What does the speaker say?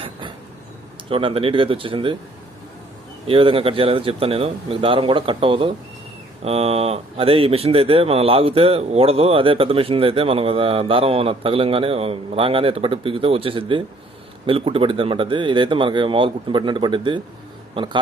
చూడండి ఎంత నీట్గా అయితే వచ్చేసింది. ఏ విధంగా కట్ చేయాలని చెప్తాను నేను మీకు. దారం కూడా కట్ అవ్వదు. అదే ఈ మిషన్ అయితే మనం లాగితే ఊడదు. అదే పెద్ద మిషన్ అయితే మనం దారం తగలంగానే రాగానే ఇట్ట పట్టి పీకితే వచ్చేసిద్ది, మెలుగు కుట్టి పడిద్ది అనమాట. అది ఇదైతే మనకి మామూలు కుట్టిన పట్టినట్టు పడిద్ది. మన.